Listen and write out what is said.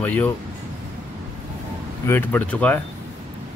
भाइयों वेट बढ़ चुका है।